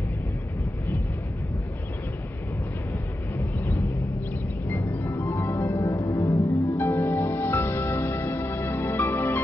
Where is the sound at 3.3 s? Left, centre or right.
Left.